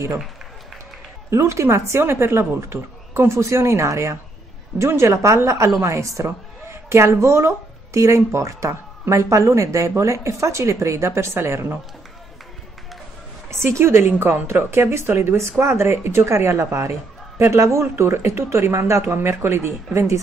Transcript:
L'ultima azione per la Vultur, confusione in area. Giunge la palla allo Maestro, che al volo tira in porta, ma il pallone è debole e facile preda per Salerno. Si chiude l'incontro che ha visto le due squadre giocare alla pari. Per la Vultur è tutto rimandato a mercoledì 26.